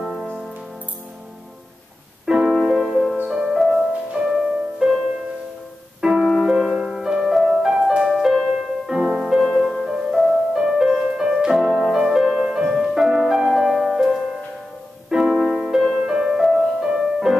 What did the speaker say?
(no speech)